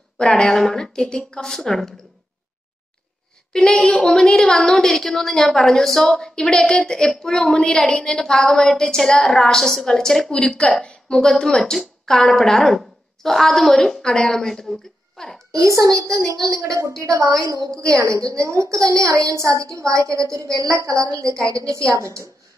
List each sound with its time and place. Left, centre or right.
0.2 s a woman's voice: centre
3.5 s a woman's voice: centre
15.5 s a woman's voice: right